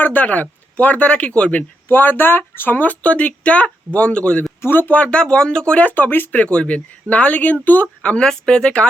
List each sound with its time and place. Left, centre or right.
0.0 s speech: left
1.9 s speech: left
4.6 s speech: left
4.9 s speech: left
5.8 s speech: left
6.3 s speech: left
8.0 s speech: centre